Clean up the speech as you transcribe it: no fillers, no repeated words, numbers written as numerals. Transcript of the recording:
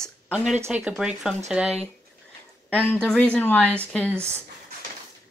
I'm gonna take a break from today, and the reason why is because